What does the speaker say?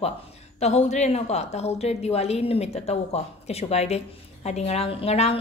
ꯇꯧꯍꯧꯗ꯭ꯔꯦꯅꯀꯣ, ꯇꯧꯍꯧꯗ꯭ꯔꯦ, ꯗꯤꯋꯥꯂꯤ ꯅꯨꯃꯤꯠꯇ ꯇꯧꯀꯣ, ꯀꯩꯁꯨ ꯀꯥꯏꯗꯦ꯫ ꯍꯥꯏꯗꯤ ꯉꯔꯥꯡ꯫